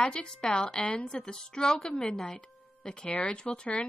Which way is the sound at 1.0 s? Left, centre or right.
Left.